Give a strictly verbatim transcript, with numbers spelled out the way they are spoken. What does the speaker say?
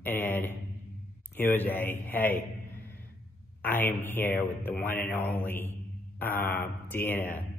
And he was a, hey, I am here with the one and only um, Dina.